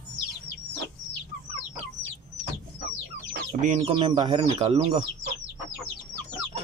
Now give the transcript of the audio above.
अभी इनको मैं बाहर निकाल लूँगा।